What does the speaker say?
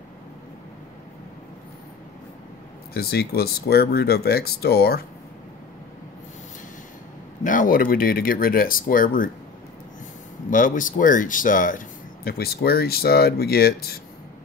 Is equal to square root of x star. Now what do we do to get rid of that square root? Well, we square each side. If we square each side, we get